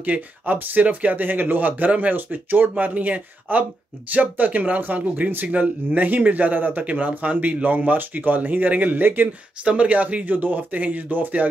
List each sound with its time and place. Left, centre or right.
0.0 s speech: right
9.0 s speech: right
9.7 s speech: right